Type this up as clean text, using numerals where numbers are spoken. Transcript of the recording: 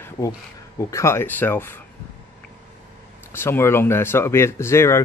Will cut itself somewhere along there, so it'll be a 0.